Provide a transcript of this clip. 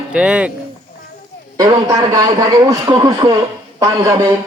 ঠিক। এবং তার গায়ে থাকে উস্কো খুস্কো পাঞ্জাবি।